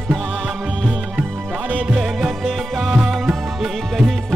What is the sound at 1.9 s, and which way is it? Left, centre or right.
Music, centre.